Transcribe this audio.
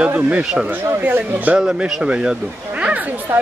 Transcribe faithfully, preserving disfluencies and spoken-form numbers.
Jedu miševe. Bele miševe jedu.